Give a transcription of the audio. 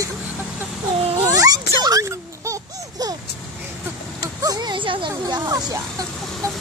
今天的笑声比较好笑。